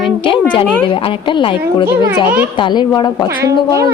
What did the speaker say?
কমেন্টে জানিয়ে দেবে আর একটা লাইক করে দেবে। যাদের তালের বড়া পছন্দ করো।